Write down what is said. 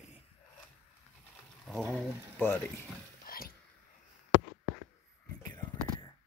Oh, buddy. Get over here.